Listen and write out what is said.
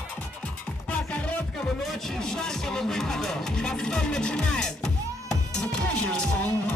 По короткому, но очень жаркому выходу. Кастон начинает.